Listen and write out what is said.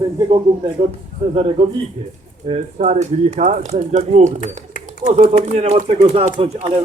Sędziego głównego Cezarego Wichy. Czarek Wicha, sędzia główny. Może powinienem od tego zacząć, ale